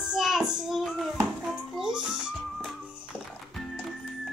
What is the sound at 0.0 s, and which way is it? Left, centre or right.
Child singing, centre.